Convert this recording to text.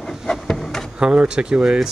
How it articulates.